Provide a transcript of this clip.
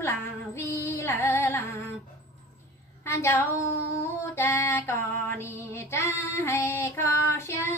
Làng vi lợ làng han dấu cha cò ni cha hay khó xia.